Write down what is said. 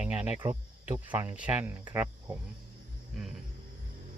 งานได้ครบทุกฟังก์ชันครับผม